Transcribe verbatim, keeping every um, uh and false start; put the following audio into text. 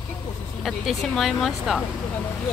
やってしまいました。